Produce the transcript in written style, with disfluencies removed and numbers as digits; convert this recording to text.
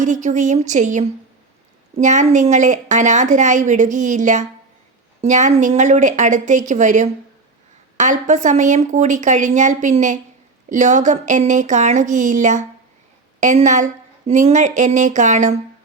ആയിരിക്കുകയും ചെയ്യും. ഞാൻ നിങ്ങളെ അനാഥരായി വിടുകയില്ല. ഞാൻ നിങ്ങളുടെ അടുത്തേക്ക് വരും. അല്പസമയം കൂടി കഴിഞ്ഞാൽ പിന്നെ ലോകം എന്നെ കാണുകയില്ല. എന്നാൽ നിങ്ങൾ എന്നെ കാണും.